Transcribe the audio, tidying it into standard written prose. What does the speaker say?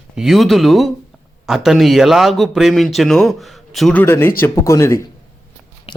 యూదులు అతని ఎలాగు ప్రేమించెనో చూడుడని చెప్పుకొనిరి.